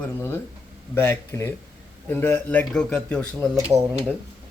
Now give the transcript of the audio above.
വരുന്നത് ബാക്കിൽ. ഇതിന്റെ ലെഗൊക്കെ അത്യാവശ്യം നല്ല പവറുണ്ട്.